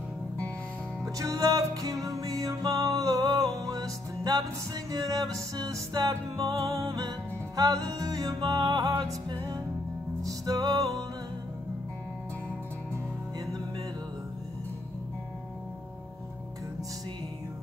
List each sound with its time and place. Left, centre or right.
1.0 s music: right